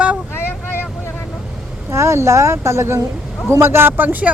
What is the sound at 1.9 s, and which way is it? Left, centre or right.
A man's voice, right.